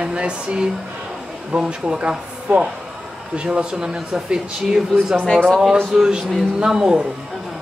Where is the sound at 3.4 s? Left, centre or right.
Right.